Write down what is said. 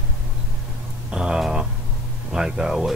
Like what?